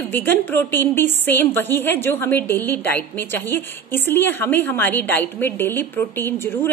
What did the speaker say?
Vegan protein भी same वही है जो हमें डेली डाइट में चाहिए, इसलिए हमें हमारी डाइट में डेली प्रोटीन जरूर।